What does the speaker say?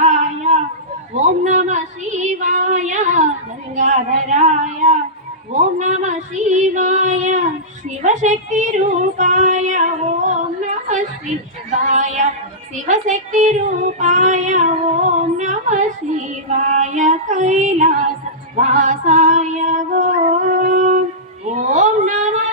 ఓం నమ శివాయ గంగాధరాయ ఓం నమ శివాయ శివశక్తి రూపాయ ఓం నమ శివాయ శివశక్తి రూపాయ ఓం నమ శివాయ కైలాస వాసాయ ఓం ఓం నమ.